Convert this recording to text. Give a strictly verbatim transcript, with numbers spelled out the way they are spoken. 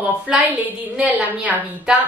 Fly Lady nella mia vita.